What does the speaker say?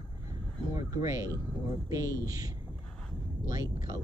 More gray or beige, light color.